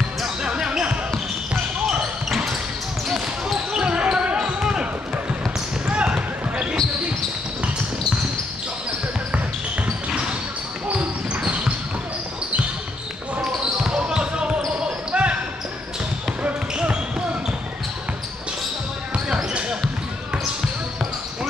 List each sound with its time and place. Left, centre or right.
0.4 s basketball bounce: centre
1.9 s basketball bounce: centre
5.9 s basketball bounce: right
10.9 s basketball bounce: right
13.8 s basketball bounce: centre
16.7 s a sound: right
19.2 s basketball bounce: right